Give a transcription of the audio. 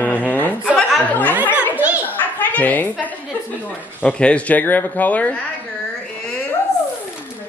So I kind of expected it to be orange. Pink. Okay, does Jagger have a color? Jagger is...